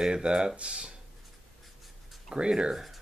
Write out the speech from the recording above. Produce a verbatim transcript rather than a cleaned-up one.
That's greater.